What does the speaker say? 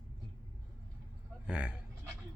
예.